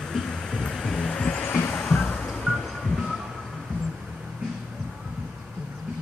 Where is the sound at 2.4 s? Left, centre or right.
Centre.